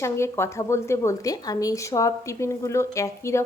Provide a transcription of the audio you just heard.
সঙ্গে কথা বলতে বলতে আমি সব টিফিনগুলো একই রকম।